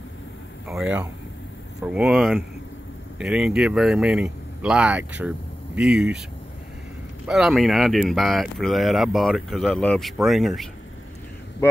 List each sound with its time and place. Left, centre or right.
0.7 s speech: centre
7.2 s speech: centre